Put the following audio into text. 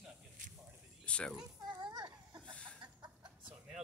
So.